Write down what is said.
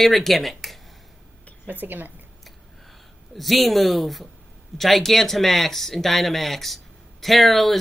Favorite gimmick? What's the gimmick? Z-Move, Gigantamax, and Dynamax. Terrell.